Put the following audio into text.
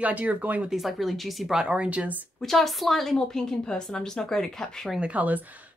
The idea of going with these like really juicy bright oranges, which are slightly more pink in person. I'm just not great at capturing the colors.